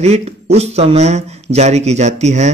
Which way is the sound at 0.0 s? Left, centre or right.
Right.